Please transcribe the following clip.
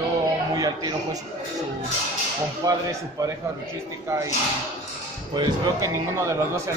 Muy al tiro fue su compadre, su pareja luchística, y pues creo que ninguno de los dos se